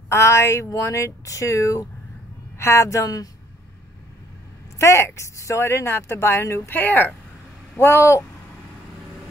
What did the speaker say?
I wanted to have them fixed so I didn't have to buy a new pair. Well,